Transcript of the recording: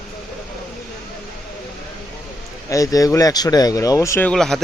এই তো এগুলো 100 টাকা করে। অবশ্যই এগুলো হাতে।